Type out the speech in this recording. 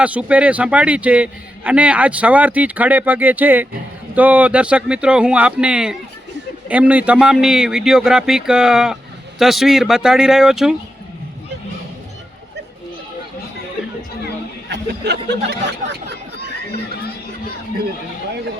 સુપેરે સંભાળી છે અને આજ સવારથી જ ખડે પગે છે. તો દર્શક મિત્રો, હું આપને એમની તમામની વિડીયોગ્રાફિક તસવીર બતાડી રહ્યો છું.